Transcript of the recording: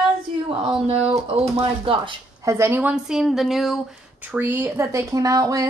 As you all know, oh my gosh, has anyone seen the new tree that they came out with?